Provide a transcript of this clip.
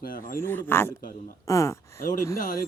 അതിനോട് ഒരു കരുണ. ആ. അതുകൊണ്ട് ഇന്ന ആരെയും.